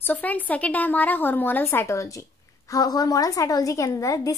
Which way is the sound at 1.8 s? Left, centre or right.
Left.